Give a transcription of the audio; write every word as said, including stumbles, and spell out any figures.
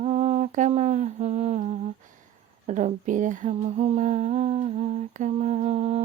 কামা রব্বিরহামহুমা কামা।